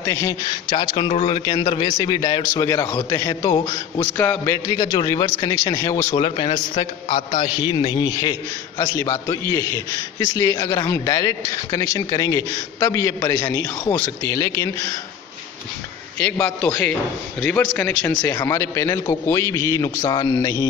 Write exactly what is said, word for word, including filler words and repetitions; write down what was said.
हैं। Charge controller के अंदर वैसे भी डायोड्स वगैरह होते हैं, तो उसका बैटरी का जो रिवर्स कनेक्शन है वो सोलर पैनल्स तक आता ही नहीं है। असली बात तो ये है। इसलिए अगर हम डायरेक्ट कनेक्शन करेंगे तब ये परेशानी हो सकती है। लेकिन एक बात तो है, रिवर्स कनेक्शन से हमारे पैनल को कोई भी नुकसान नहीं।